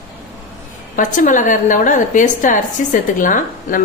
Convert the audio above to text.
பச்சை மிளகாய் இருந்தால் கூட அதை பேஸ்ட்டாக அரைச்சி சேர்த்துக்கலாம். நம்ம.